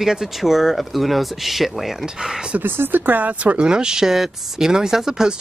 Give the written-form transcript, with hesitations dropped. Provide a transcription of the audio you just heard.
You guys a tour of Uno's shitland. So this is the grass where Uno shits, even though he's not supposed